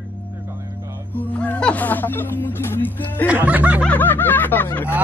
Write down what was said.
They're calling the cops.